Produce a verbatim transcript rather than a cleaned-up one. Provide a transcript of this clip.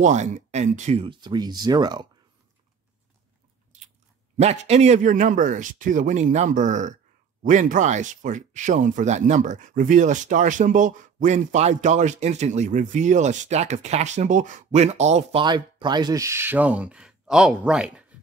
One and two three zero. Match any of your numbers to the winning number. Win prize for shown for that number. Reveal a star symbol, win five dollars instantly. Reveal a stack of cash symbol, win all five prizes shown. All right.